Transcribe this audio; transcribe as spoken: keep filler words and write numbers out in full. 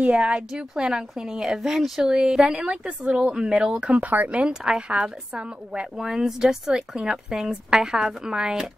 Yeah, I do plan on cleaning it eventually. Then in like this little middle compartment, I have some wet ones just to like clean up things. I have my